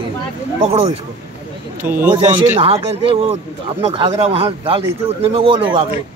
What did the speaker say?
पकड़ो इसको। तो वो जैसे नहा करके वो अपना घाघरा वहाँ डाल रही थी, उतने में वो लोग आ गए।